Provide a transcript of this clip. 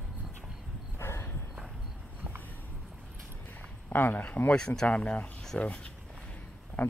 I don't know. I'm wasting time now, so I'm